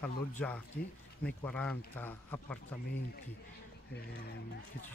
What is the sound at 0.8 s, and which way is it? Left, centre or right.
Speech, left.